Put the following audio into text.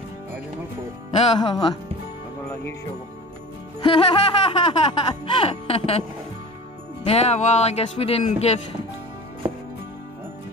I didn't look for it. Oh. I'm gonna let you shovel. Yeah, well, I guess we didn't get.